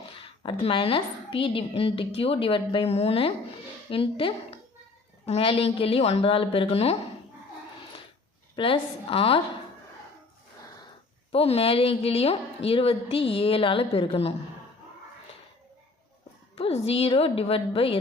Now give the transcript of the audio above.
அடுத்து minus P into Q divide by மூணு into மேலேயும் கீழேயும் ஒன்பதால் பெருக்கணும். ப்ளஸ் ஆர், இப்போது மேலேயும் கீழேயும் 27ஆல் பெருக்கணும். இப்போ zero divide by.